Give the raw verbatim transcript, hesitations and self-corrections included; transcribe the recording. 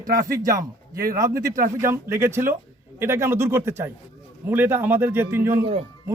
Traffic jam, যে রাজনীতির traffic jam লেগেছিল, এটাকে আমরা দূর করতে চাই। মূল এটা আমাদের যে তিনজন।